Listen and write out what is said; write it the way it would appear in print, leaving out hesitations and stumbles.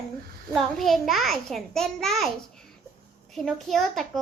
ร้องเพลงได้ ฉันเต้นได้ พินอคคิโอตะโก